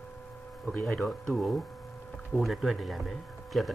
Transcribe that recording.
Okay အဲ့တော့သူ့ကို O နဲ့တွဲနေလိုက်မယ်ပြဿ